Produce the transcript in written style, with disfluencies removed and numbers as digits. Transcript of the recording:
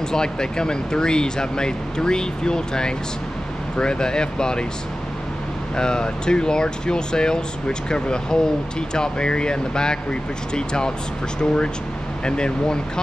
Like they come in threes. I've made 3 fuel tanks for the F-bodies. 2 large fuel cells, which cover the whole T-top area in the back where you put your T-tops for storage, and then one